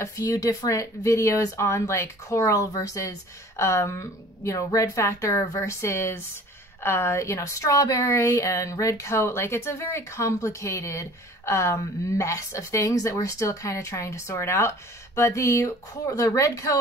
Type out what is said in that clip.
A few different videos on like coral versus, you know, red factor versus, you know, strawberry and Redcoat. Like, it's a very complicated mess of things that we're still kind of trying to sort out. But the Redco